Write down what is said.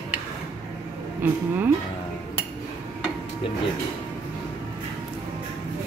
Nah, MJB.